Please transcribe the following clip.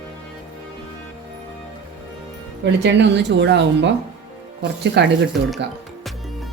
വെളിച്ചെണ്ണ ഒന്ന് ചൂടാവുമ്പോൾ കുറച്ച് കടുക് ഇട്ട് കൊടുക്കുക.